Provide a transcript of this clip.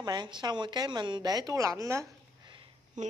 Các bạn, xong rồi cái mình để tủ lạnh đó. Mình.